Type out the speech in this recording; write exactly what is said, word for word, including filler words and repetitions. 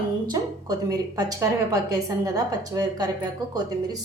కొంచెం కొత్తిమీర, పచ్చి కరివేపాకు వేసాను కదా, పచ్చి కరివేపాకు, కొత్తిమీర.